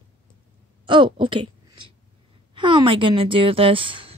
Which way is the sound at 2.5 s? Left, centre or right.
Centre.